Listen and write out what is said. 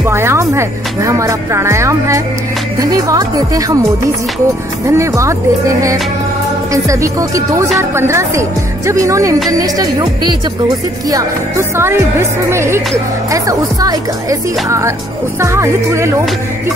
व्यायाम है, वह हमारा प्राणायाम है। धन्यवाद देते हैं हम मोदी जी को, धन्यवाद देते हैं इन सभी को कि 2015 से जब इन्होंने इंटरनेशनल योग डे जब घोषित किया तो सारे विश्व में एक ऐसा उत्साह, एक ऐसी उत्साहित हुए लोग कि।